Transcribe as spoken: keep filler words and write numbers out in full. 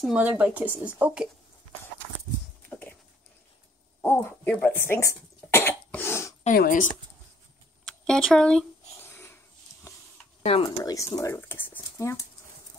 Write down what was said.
Smothered by kisses. Okay. Okay. Oh, your breath stinks. Anyways. Yeah, Charlie? Now I'm really smothered with kisses. Yeah?